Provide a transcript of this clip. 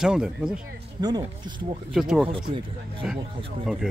Town then, was it? No, just the work. Just the workhouse. Graveyard. It was a workhouse graveyard. Okay.